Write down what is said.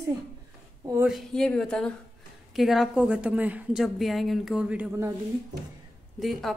और ये भी बताना कि अगर आपको होगा तो मैं जब भी आएंगे उनकी और वीडियो बना दूंगी। आप।